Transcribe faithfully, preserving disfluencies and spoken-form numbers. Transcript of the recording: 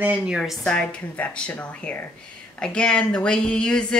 Then your side convectional here. Again, the way you use it.